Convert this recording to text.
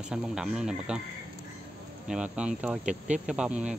Xanh bông đậm luôn nè bà con. Nè bà con coi trực tiếp cái bông.